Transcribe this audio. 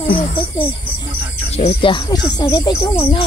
Chưa cha.